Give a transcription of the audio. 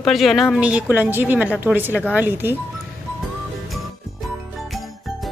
पर जो है ना हमने ये कुलंजी भी मतलब थोड़ी सी लगा ली थी।